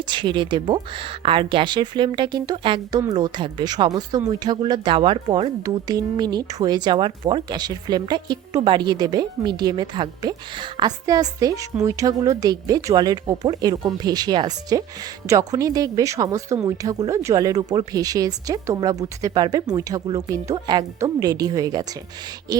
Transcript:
ছেড়ে দেব। আর গ্যাসের ফ্লেমটা কিন্তু একদম লো থাকবে। সমস্ত মুইঠাগুলো দেওয়ার পর 2-3 মিনিট হয়ে যাওয়ার পর গ্যাসের ফ্লেমটা একটু বাড়িয়ে দেবে, মিডিয়ামে থাকবে। আস্তে আস্তে মুইঠাগুলো দেখবে জলের ওপর এরকম ভেসে আসছে। যখনই দেখবে সমস্ত মুইঠাগুলো জলের উপর ভেসে এসছে, তোমরা বুঝতে পারবে মুইঠাগুলো কিন্তু একদম রেডি হয়ে গেছে।